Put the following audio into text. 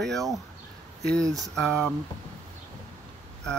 Trail is